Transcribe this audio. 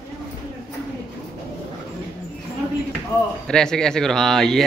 अरे ऐसे ऐसे करो, हाँ ये।